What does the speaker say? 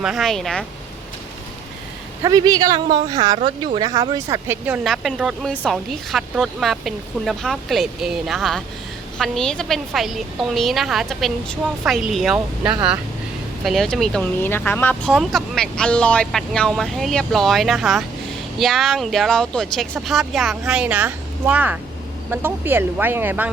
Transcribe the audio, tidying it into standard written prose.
มาให้นะ ถ้าพี่ๆกำลังมองหารถอยู่นะคะ บริษัทเพชรยนต์นะ เป็นรถมือสองที่คัดรถมาเป็นคุณภาพเกรด A นะคะ คันนี้จะเป็นไฟเลี้ยวตรงนี้นะคะ จะเป็นช่วงไฟเลี้ยวนะคะ ไฟเลี้ยวจะมีตรงนี้นะคะ มาพร้อมกับแม็กอลลอยปัดเงามาให้เรียบร้อยนะคะ ยางเดี๋ยวเราตรวจเช็คสภาพยางให้นะ ว่ามันต้องเปลี่ยนหรือว่ายังไงบ้าง